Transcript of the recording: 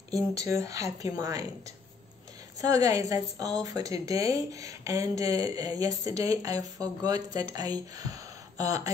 into happy mind. So guys, that's all for today. And yesterday I forgot that I